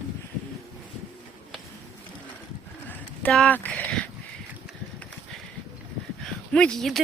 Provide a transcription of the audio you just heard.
Так. Ми їдемо.